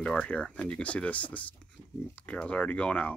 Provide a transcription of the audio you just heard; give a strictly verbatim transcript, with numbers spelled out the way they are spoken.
Door here, and you can see this, this girl's already going out.